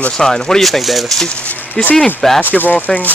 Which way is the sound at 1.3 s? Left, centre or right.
Left.